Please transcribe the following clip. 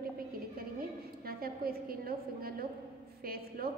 पे क्लिक करेंगे। यहाँ से आपको screen lock, finger lock, face lock।